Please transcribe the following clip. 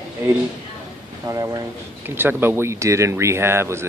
80, around that range. Can you talk about what you did in rehab? Was